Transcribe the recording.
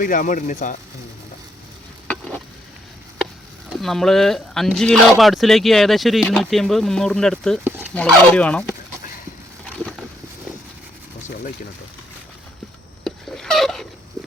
ഗ്രാമം ഇടണ്ടേ? നമ്മൾ 5 കിലോ പാർട്സിലേക്ക് ഏകദേശം ഒരു 250-300-ന്റെ അടുത്ത് മുളക് പൊടി വേണം. കുറച്ച് വെള്ളം ഒഴിക്കണം കേട്ടോ.